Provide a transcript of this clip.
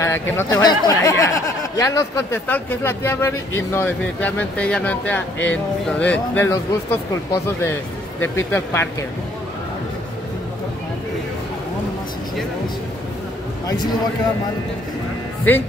Para que no te vayas por allá. Ya nos contestaron que es la tía Mary y no, definitivamente ella no entra en de los gustos culposos de Peter Parker. No, nomás esas dos. Ahí sí les va a quedar mal.